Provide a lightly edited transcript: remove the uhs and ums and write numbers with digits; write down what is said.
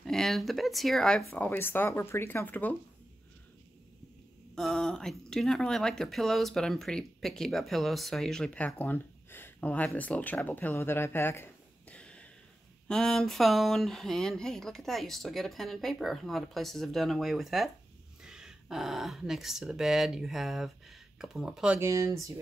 And the beds here, I've always thought were pretty comfortable. I do not really like their pillows, but I'm pretty picky about pillows, so I usually pack one. I'll have this little travel pillow that I pack. Phone, and hey, look at that. You still get a pen and paper. A lot of places have done away with that. Next to the bed, you have a couple more plug-ins. You